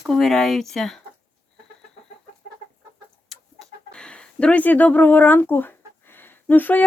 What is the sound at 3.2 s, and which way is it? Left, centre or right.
Chicken, centre.